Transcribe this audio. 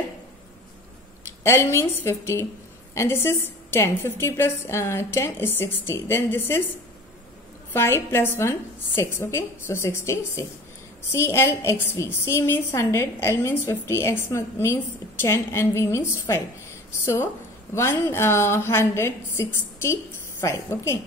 L means 50 and this is 10. 50 plus 10 is 60. Then this is 5 plus 1, 6. Okay, so 66. CLXV. C means 100, L means 50, X means 10 and V means 5. So 165. Okay.